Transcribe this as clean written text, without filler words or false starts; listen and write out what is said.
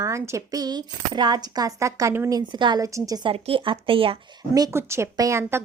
అని చెప్పి రాజ్ కాస్త కన్వీనియన్స్గా ఆలోచించేసరికి, అత్తయ్య మీకు చెప్పే అంత